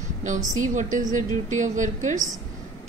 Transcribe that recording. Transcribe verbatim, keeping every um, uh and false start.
Now see what is the duty of workers.